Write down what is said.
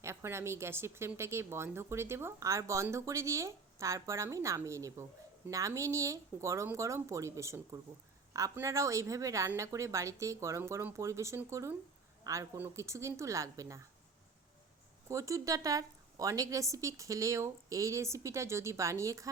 এখন আমি গ্যাসের ফ্লেমটাকে বন্ধ করে দেব। আর বন্ধ করে দিয়ে তারপর আমি নামিয়ে নেব। নামিয়ে নিয়ে গরম গরম পরিবেশন করব। আপনারাও এইভাবে রান্না করে বাড়িতে গরম গরম পরিবেশন করুন, আর কোনো কিছু কিন্তু লাগবে না। কচুর ডাঁটার অনেক রেসিপি খেলেও এই রেসিপিটা যদি বানিয়ে খান।